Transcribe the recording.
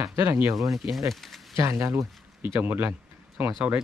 Rất là nhiều luôn anh chị nhé. Đây, tràn ra luôn. Thì trồng một lần, xong rồi sau đấy.